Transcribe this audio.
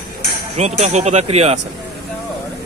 Junto com a roupa da criança.